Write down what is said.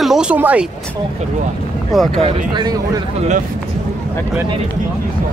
Los hom uit. Okay. Restraining order gelift. Ek weet net die.